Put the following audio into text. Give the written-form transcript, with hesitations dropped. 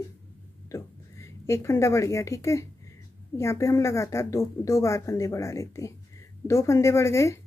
तो एक फंदा बढ़ गया, ठीक है। यहाँ पे हम लगातार दो बार फंदे बढ़ा लेते हैं। दो फंदे बढ़ गए।